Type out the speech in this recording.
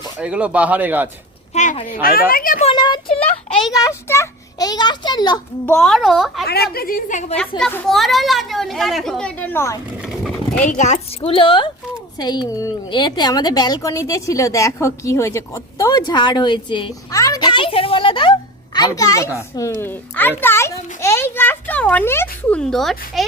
এগুলো বাহারে গাছ। হ্যাঁ, আমাকে মনে হচ্ছিল এই গাছটা বড়। আর একটা জিনিস দেখো, একটা বড় লজনি গাছ, কিন্তু এটা নয়। এই গাছগুলো সেই এতে আমাদের ব্যালকনিতে ছিল, দেখো কি হয়েছে, কত ঝাড় হয়েছে। আর গাইস, কিসের বলো তো? আর গাইস, এই গাছটা অনেক সুন্দর। এই।